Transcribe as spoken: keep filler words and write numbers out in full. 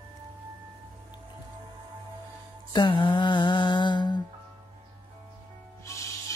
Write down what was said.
但。